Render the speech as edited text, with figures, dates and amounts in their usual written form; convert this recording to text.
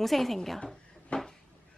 동생이 생겨.